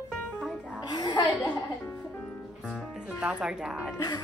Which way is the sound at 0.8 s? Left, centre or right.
Left.